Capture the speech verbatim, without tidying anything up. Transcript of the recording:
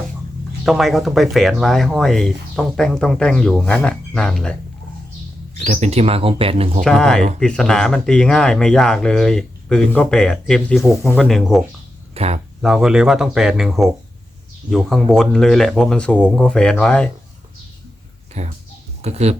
ทำไมเขาต้องไปแฝนไว้ห้อยต้องแต่งต้องแต่งอยู่งั้นอ่ะนั่นแหละ เลยเป็นที่มาของแปดหนึ่งหก ใช่ปริศนามันตีง่ายไม่ยากเลย ปืนก็แปด เอ็ม สิบหก มันก็หนึ่งหก ครับ เราก็เลยว่าต้องแปดหนึ่งหกอยู่ข้างบนเลยแหละเพราะมันสูงก็แฝนไว้ ครับ ก็คือ